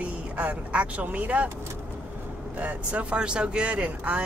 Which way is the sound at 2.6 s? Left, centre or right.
Right.